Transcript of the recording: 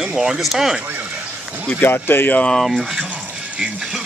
Longest time. We've got a